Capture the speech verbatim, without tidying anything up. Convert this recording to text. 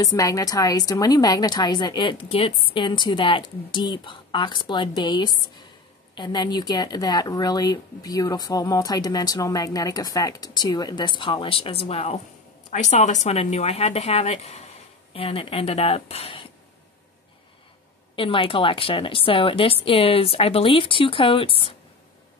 Magnetized, and when you magnetize it, it gets into that deep oxblood base, and then you get that really beautiful multi-dimensional magnetic effect to this polish as well. I saw this one and knew I had to have it, and it ended up in my collection. So this is, I believe, two coats.